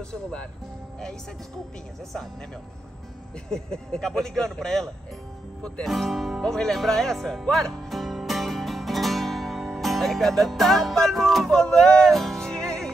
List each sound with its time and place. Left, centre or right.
0.1 s speech: centre
3.4 s speech: centre
5.9 s speech: centre
7.5 s music: centre